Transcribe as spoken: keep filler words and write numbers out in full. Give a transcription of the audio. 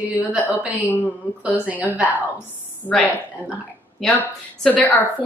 The opening, closing of valves. Right. In the heart. Yep. So there are four.